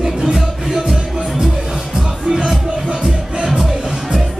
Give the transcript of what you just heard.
Cuidado que yo traigo escuela, afilado pa' que te duela.